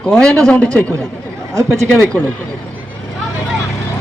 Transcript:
കോയന്റെ sound ചേക്കൂല, അത് പച്ചിക്കേ വെക്കുള്ളൂ.